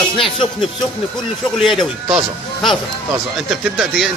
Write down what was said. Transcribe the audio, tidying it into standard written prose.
تصنيع سخن بسخن، كله شغل يدوي. طازة. طازة. طازة. انت بتبدا.